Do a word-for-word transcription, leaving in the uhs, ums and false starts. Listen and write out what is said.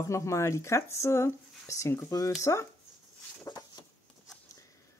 Auch nochmal die Katze, bisschen größer.